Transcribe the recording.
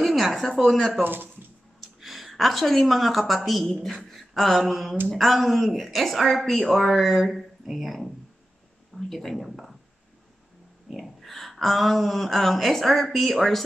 Yun nga, sa phone na to, actually mga kapatid, ang SRP or, ayan, makikita niyo ba? Ayan. Ang SRP or